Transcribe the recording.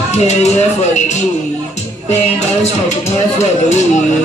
Yeah, for the weed. Band smoking up for the weed.